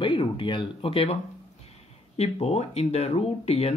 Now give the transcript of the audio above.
By root L. ஓகேவா? இப்போது இந்த ரூட் என்.